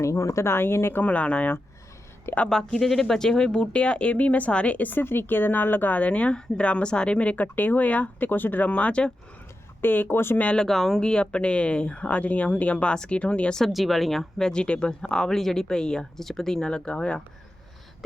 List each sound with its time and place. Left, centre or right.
0.0 s speech: left
0.4 s speech: left
1.0 s speech: left
2.5 s speech: centre
9.8 s speech: left
10.3 s speech: left
10.6 s speech: centre
13.6 s speech: centre